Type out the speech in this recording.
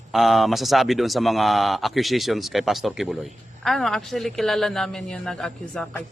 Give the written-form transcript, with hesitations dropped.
Masasabi doon sa mga accusations kay Pastor Quiboloy? Ano, actually kilala namin yung nag-accuse kay